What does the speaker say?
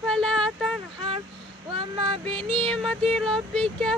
فلا تنهر وأما بنعمة ربك.